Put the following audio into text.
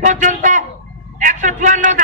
পর্যন্ত 154।